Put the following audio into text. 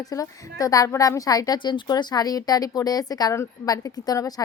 লাগছিল। তো তারপরে আমি শাড়িটা চেঞ্জ করে শাড়ি টাড়ি পরে এসেছি, কারণ বাড়িতে কীর্তন হবে।